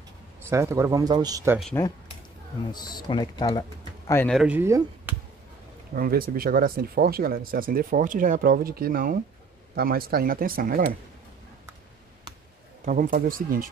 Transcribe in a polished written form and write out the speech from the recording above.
Certo? Agora vamos aos testes, né? Vamos conectá-la à energia. Vamos ver se o bicho agora acende forte, galera. Se acender forte, já é a prova de que não tá mais caindo a tensão, né, galera? Então vamos fazer o seguinte.